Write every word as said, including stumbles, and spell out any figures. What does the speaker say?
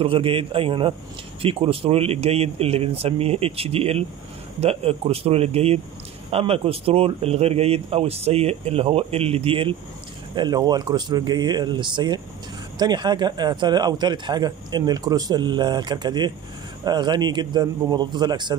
غير جيد. أيوه، هنا في كوليسترول الجيد اللي بنسميه HDL، ده الكوليسترول الجيد. اما الكوليسترول الغير جيد أو السيء اللي هو LDL، اللي هو الكوليسترول الجيد السيء. تاني حاجة أو تالت حاجة، ان الكوليسترول الكركديه غني جدا بمضادات الاكسدة.